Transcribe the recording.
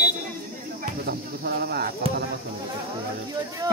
त्यो धम्कीको थलामा हात तल बस्छ भनेको।